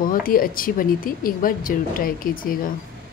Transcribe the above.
बहुत ही अच्छी बनी थी, एक बार ज़रूर ट्राई कीजिएगा।